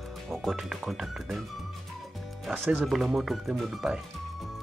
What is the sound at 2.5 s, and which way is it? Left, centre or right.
Speech, right.